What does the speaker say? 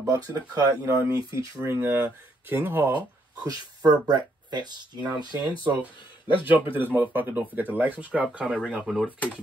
Bucks in the Cut, you know what I mean? Featuring King Hall, Kush for Breakfast, you know what I'm saying? So let's jump into this motherfucker. Don't forget to like, subscribe, comment, ring up a notification.